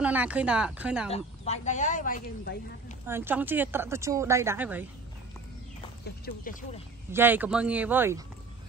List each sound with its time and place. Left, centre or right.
0.0 s speech: centre
1.1 s speech: left
3.1 s a woman's voice: centre
6.2 s speech: left
7.1 s speech: centre